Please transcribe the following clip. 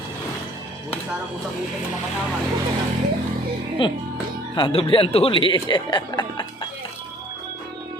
Buti sana kung sa buto mo nakatama. Doble ang tuli.